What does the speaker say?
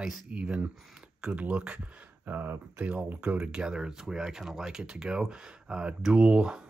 Nice, even, good look. They all go together. It's the way I kind of like it to go. Dual